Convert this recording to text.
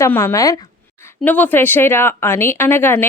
అమర్, నువ్వు ఫ్రెష్ అయ్యిరా అని అనగానే.